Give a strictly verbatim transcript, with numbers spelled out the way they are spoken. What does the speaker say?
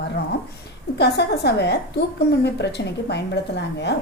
வர்றோம். கசகசாவை தூக்கமின்மை பிரச்சனைக்கு பயன்படுத்தலாங்க.